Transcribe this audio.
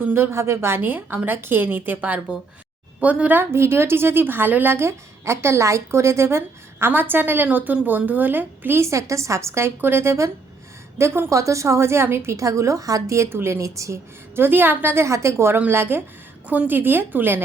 সুন্দরভাবে বানিয়ে আমরা খেয়ে নিতে পারবো। বন্ধুরা, ভিডিওটি যদি ভালো লাগে একটা লাইক করে দেবেন। আমার চ্যানেলে নতুন বন্ধু হলে প্লিজ একটা সাবস্ক্রাইব করে দেবেন। দেখুন কত সহজে আমি পিঠাগুলো হাত দিয়ে তুলে নিচ্ছি। যদি আপনাদের হাতে গরম লাগে খুন্তি দিয়ে তুলে নেবেন।